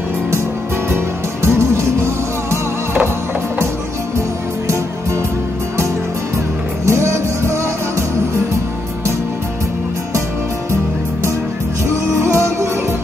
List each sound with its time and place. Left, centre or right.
0.9 s music: right
6.9 s music: right
12.2 s music: right